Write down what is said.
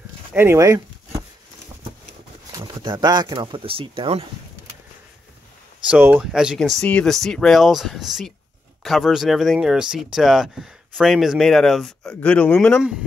Anyway, I'll put that back and I'll put the seat down. So as you can see, the seat rails, seat covers and everything, or seat frame is made out of good aluminum.